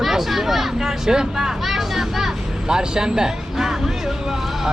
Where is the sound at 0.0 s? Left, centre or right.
Centre.